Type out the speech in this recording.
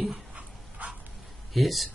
is.